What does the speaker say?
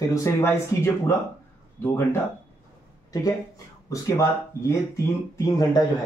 फिर उसे रिवाइज कीजिए पूरा 2 घंटा, ठीक है। उसके बाद ये तीन घंटा जो है।